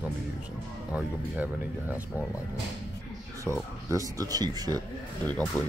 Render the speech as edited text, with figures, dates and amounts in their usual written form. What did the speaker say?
Gonna be using, or you're gonna be having in your house more likely. So this is the cheap shit that you're gonna put in.